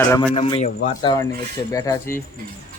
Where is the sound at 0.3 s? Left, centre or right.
Left.